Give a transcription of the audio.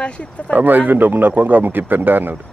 Ama hivi ndo mnakuanga mkipendana?